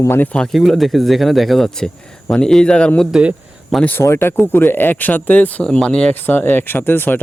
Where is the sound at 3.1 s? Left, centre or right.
Centre.